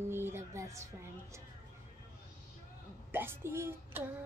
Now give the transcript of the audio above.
Need a best friend. Bestie girl.